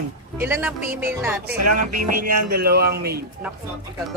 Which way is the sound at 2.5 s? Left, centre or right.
Right.